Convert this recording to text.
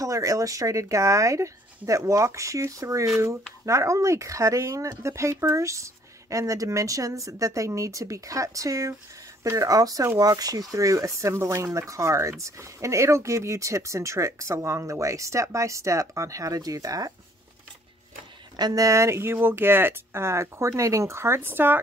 Color illustrated guide that walks you through not only cutting the papers and the dimensions that they need to be cut to, but it also walks you through assembling the cards, and it'll give you tips and tricks along the way, step by step on how to do that. And then you will get coordinating cardstock.